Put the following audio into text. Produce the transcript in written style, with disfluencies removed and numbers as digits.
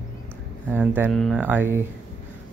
And then I